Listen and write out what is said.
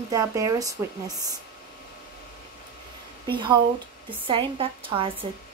Thou bearest witness. Behold, the same baptizeth